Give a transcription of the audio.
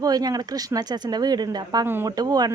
പോയി ഞങ്ങളുടെ കൃഷ്ണ അച്ചാച്ചന്റെ വീടുണ്ട്, അപ്പം അങ്ങോട്ട് പോവാണ്.